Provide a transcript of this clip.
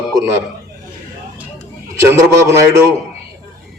లాక్కున్నారు. Chandrababu Naidu.